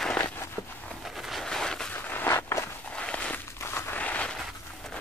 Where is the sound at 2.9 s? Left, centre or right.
Centre.